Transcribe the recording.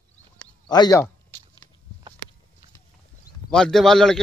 आई जा। बात दे लड़के।